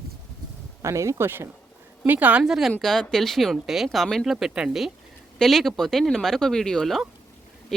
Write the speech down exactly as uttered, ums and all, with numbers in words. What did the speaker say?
అనేది క్వశ్చన్. మీకు ఆన్సర్ కనుక తెలిసి ఉంటే కామెంట్లో పెట్టండి. తెలియకపోతే నేను మరొక వీడియోలో.